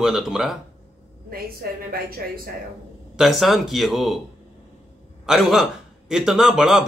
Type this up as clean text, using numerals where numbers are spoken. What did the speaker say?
हुआ ना तुम्हारा? नहीं सर, मैं बाई चॉइस आया हूँ। तहसान किए हो? अरे वहां इतना बड़ा।